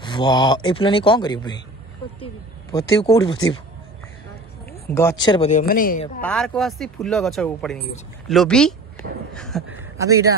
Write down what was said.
Wow, ଏଇ ଫୁଲ ନେଇ କ'ଣ କରିବୁ? ପୋତିବୁ? କୋଉଠି ପୋତିବୁ? ଗଛରେ ପୋତିବୁ। ମାନେ ପାର୍କ ଆସି ଫୁଲ ଗଛ ଉପାଡ଼ି ନେଇଯାଉଛି ଲୋଭି। ଆବେ ଏଇଟା।